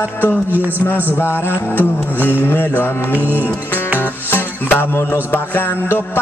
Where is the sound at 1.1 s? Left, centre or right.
Left.